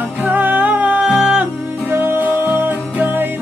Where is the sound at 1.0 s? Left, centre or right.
Centre.